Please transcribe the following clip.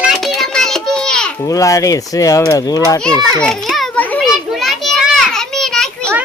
ધુલાડી છે હવે, ધુલાટી છે.